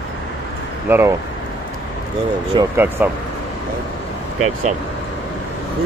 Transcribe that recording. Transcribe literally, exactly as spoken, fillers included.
Здорово. Здорово. Че, как сам? Как сам?